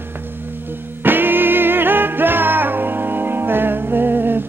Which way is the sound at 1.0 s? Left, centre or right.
Right.